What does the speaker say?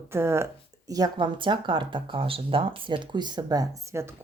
От, як вам ця карта каже, да? Святкуй себе, святкуй.